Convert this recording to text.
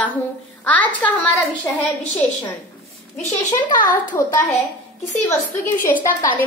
हूँ। आज का हमारा विषय है विशेषण। विशेषण का अर्थ होता है किसी वस्तु की विशेषता बताने।